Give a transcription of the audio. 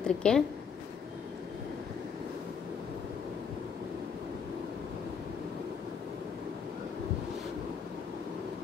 எடுத்திருக்கேன்.